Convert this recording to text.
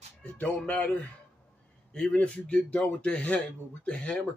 It don't matter. Even if you get done with the hammer.